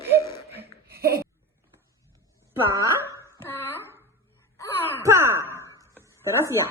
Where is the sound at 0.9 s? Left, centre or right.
Right.